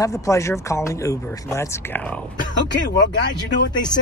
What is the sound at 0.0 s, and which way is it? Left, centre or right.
Speech, centre.